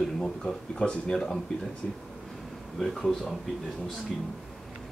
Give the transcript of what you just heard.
Remove because it's near the armpit, see? Very close to armpit, there's no skin.